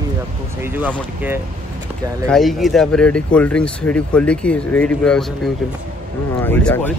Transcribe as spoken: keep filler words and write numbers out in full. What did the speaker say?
ସେଇ ଯୋଗୁଁ ଆମକୁ ଟିକେ ଯାହାହେଲେ ଖାଇକି ତାପରେ ଏଠି କୋଲ୍ଡ ଡ୍ରିଙ୍କସ୍ ଏଇଠି ଖୋଲିକି ଏଇଠି ପୁରା ବସି ପିଉଥିଲୁ। ହଁ, ଏଇଟା।